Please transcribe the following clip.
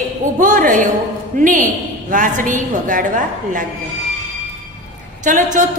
ઊભો રહ્યો ને વાંસળી વગાડવા લાગ્યો. ચલો, ચોથું.